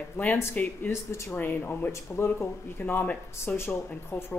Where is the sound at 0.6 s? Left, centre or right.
Centre.